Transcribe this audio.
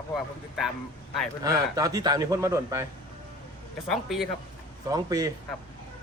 เพราะว่าผมติดตามอ้ายเพิ่นมา ตอนที่ตามนิพนธ์มาโดนไป จะ2 ปีครับ 2 ปี ครับ